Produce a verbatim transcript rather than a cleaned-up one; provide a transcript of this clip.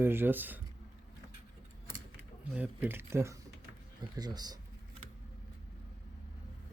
Vereceğiz. Ve hep birlikte bakacağız.